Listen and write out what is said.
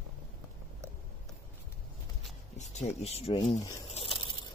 Just take your string.